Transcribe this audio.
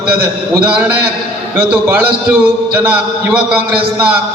ಇದೆ. ಉದಾಹರಣೆ, ಇವತ್ತು ಬಹಳಷ್ಟು ಜನ ಯುವ ಕಾಂಗ್ರೆಸ್ನ.